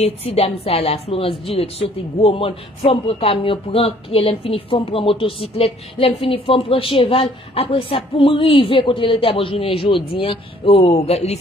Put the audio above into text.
Ti dam sa la, Florence Duré, ki soti Gwo Mòn, fò m pran kamyon, pran pye, lè m fini fò m pran motosiklèt, lè m fini fò m pran cheval, apre sa pou m rive kote l rete a. Bon, jounen jodi an, oh, li.